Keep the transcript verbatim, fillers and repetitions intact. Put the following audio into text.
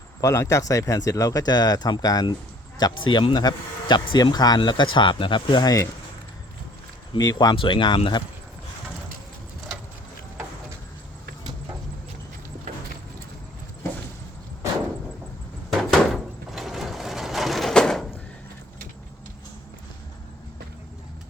พอหลังจากใส่แผ่นเสร็จเราก็จะทำการจับเสียมนะครับ จับเสียมคานแล้วก็ฉาบนะครับ เพื่อให้ มีความสวยงามนะครับ